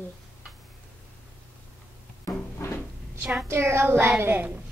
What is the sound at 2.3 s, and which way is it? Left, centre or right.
Cupboard open or close, left.